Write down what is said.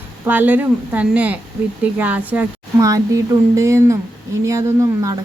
പലരും തന്നെ വിറ്റ് ക്യാഷാക്കി മാറ്റിയിട്ടുണ്ട് എന്നും ഇനി അതൊന്നും.